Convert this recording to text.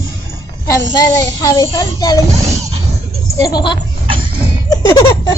Happy Father's Day. Happy Father's Day.